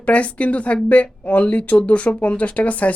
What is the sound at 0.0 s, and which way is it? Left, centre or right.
Speech, left.